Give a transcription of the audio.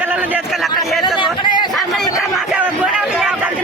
పిల్లల్ని తీసుకెళ్ళి అక్కడ చేస్తారు. ఇక్కడ మాకు.